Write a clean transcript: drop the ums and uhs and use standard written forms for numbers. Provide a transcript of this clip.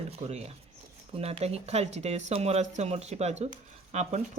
करूया. पुन्हा आता ही खालची त्याच्या समोरासमोरची बाजू आपण.